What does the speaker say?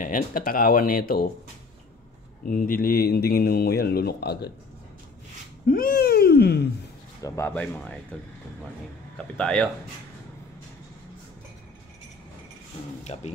Ayan, katakawan nito, oh. Hindi nginunguyan, lunok agad. So, bye-bye mga idol. Good morning. Kape tayo. Kape.